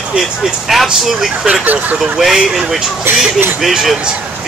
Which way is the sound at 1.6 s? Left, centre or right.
Right.